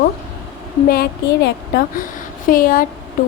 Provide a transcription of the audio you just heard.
ম্যাকের একটা ফেয়ার।